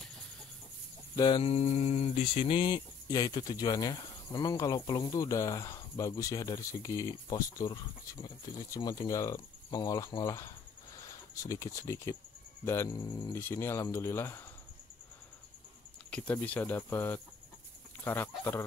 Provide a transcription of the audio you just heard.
Dan di sini yaitu tujuannya. Memang kalau pelung tuh udah bagus ya dari segi postur, cuma tinggal mengolah-ngolah sedikit-sedikit. Dan di sini alhamdulillah kita bisa dapat karakter.